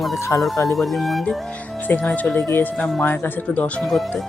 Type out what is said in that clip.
আমাদের খালোর কালীবাড়ির মন্দির, সেখানে চলে গিয়েছিলাম মায়ের কাছে একটু দর্শন করতে।